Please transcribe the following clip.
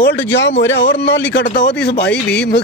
Bolt जाम हो रहा और ना लिकड़ता हो तो इस भाई भी।